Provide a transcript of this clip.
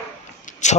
6।